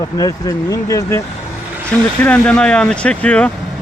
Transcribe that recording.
Bakın el frenini indirdi. Şimdi frenden ayağını çekiyor.